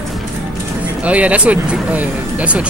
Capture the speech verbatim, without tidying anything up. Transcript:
Oh yeah, that's what uh, that's what.